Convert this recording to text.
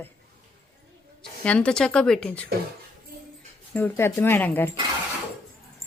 ఎంత చక్క పెట్టించుకో. ఇప్పుడు పెద్ద మేడం గారికి.